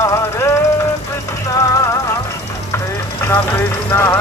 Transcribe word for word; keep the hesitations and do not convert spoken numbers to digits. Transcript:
Hare Krishna, Krishna Krishna.